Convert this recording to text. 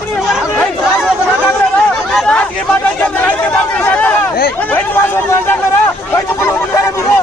రైతు.